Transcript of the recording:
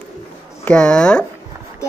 Can.